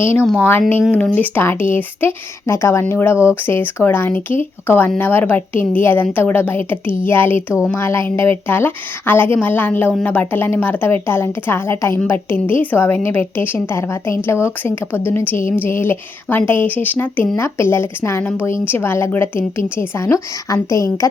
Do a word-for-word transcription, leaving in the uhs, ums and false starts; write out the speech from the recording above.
నేను మార్నింగ్ నుండి స్టార్ట్ చేస్తే నాకు అవన్నీ కూడా వర్క్స్ చేసుకోవడానికి ఒక వన్ అవర్ పట్టింది. అదంతా కూడా బయట తీయాలి, తోమాలా, ఎండబెట్టాలా, అలాగే మళ్ళీ అందులో ఉన్న బట్టలన్నీ మడత పెట్టాలంటే చాలా టైం పట్టింది. సో అవన్నీ పెట్టేసిన తర్వాత ఇంట్లో వర్క్స్ ఇంకా పొద్దున్నుంచి ఏం చేయలే, వంట చేసేసిన, తిన్నా, పిల్లలకి స్నానం పోయించి వాళ్ళకు కూడా తినిపించేసాను, అంతే. ఇంకా.